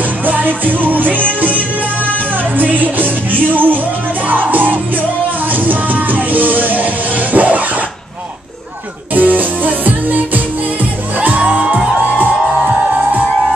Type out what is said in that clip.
But if you really love me, you would have ignored my words. 'Cause I may be bad.